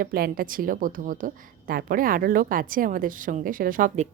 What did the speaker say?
প্ল্যানটা ছিল প্রথমত, তারপরে আরও লোক আছে আমাদের সঙ্গে, সেটা সব দেখতে।